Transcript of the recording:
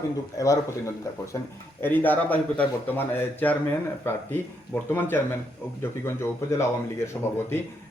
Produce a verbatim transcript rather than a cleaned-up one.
কিন্তু এবারও প্রতিদ্বন্দ্বিতা করছেন। এরই ধারাবাহিকতায় বর্তমান চেয়ারম্যান প্রার্থী, বর্তমান চেয়ারম্যান জকিগঞ্জ উপজেলা আওয়ামী লীগের সভাপতি।